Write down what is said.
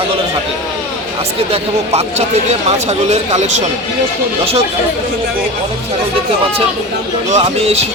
ছাগলের হাটে। আজকে দেখাবো বাচ্চা থেকে মা ছাগলের কালেকশন। দর্শক, অনেক ছাগল দেখতে পাচ্ছেন। তো আমি এই